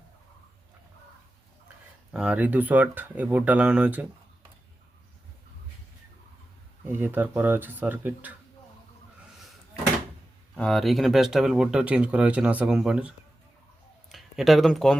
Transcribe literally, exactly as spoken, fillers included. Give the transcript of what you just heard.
আর এই দুশো আট এই বোর্ডটা লাগানো হয়েছে, এই যে তার করা হয়েছে সার্কিট। আর এখানে ব্যাস ট্রাভেল বোর্ডটাও চেঞ্জ করা হয়েছে নাসা কোম্পানির। এটা একদম কম।